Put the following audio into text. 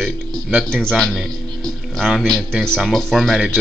Nothing's on it. I don't even think so. I'm gonna format it.